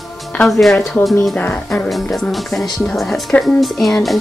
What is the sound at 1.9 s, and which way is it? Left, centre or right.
Speech, centre.